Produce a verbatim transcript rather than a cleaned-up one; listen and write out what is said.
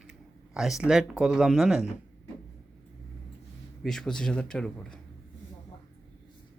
আইসলাইট কত দাম জানেন? বিশ পঁচিশ হাজার টাকার উপরে। বাবা।